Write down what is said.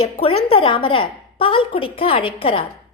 குழந்தை ராமரை பால் குடிக்க அழைக்கிறார்.